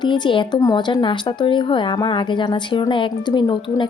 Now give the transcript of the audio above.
দিয়ে যে এত মজার নাস্তা তৈরি হয় আমার আগে জানা ছিল না, একদমই নতুন।